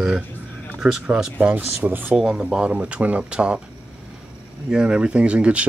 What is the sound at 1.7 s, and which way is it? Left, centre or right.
Speech, right.